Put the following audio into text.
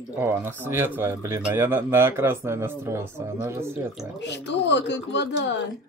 О, оно светлое, блин, а я на красное настроился, оно же светлое. Что, как вода?